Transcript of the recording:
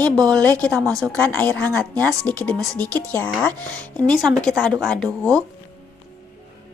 Boleh kita masukkan air hangatnya sedikit demi sedikit ya. Ini sambil kita aduk-aduk.